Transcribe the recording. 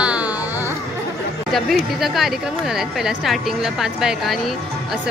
त्या भेटीचा कार्यक्रम होणार आहे. पहिला स्टार्टिंगला 5 बायका आणि असं.